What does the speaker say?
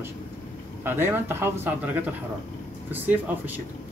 فدايما تحافظ على درجات الحرارة في الصيف أو في الشتاء.